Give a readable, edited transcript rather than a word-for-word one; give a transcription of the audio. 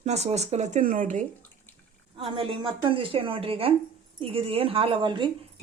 ನಾ ಸೋಸ್ಕೊಲತ್ತೀನಿ ನೋಡ್ರಿ. ಆಮೇಲೆ ಮತ್ತೊಂದು ವಿಷಯ ನೋಡ್ರಿ, ಈಗ ಇದು ಏನು ಹಾಲು ಅವಲ್ರಿ.